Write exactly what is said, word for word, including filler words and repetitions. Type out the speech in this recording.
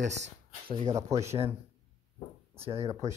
This, so you gotta push in. See how you gotta push